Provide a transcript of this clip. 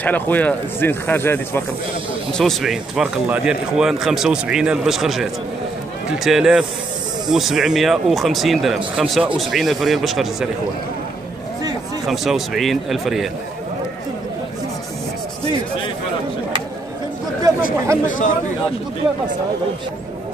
شحال أخويا الزين خارجه هذه تبارك الله؟ 75 تبارك الله ديال الاخوان، 75000 باش خرجات، 3750 درهم، 75000 ريال باش خرجت الاخوان، 75000 ريال. محمد.